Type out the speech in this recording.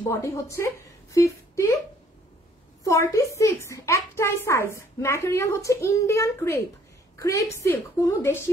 Body হচ্ছে 50, 46, একটাই size. Material হচ্ছে Indian crepe, crepe silk, কোনো দেশি।